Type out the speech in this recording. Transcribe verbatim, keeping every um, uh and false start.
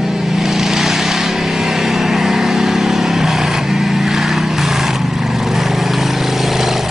(no speech)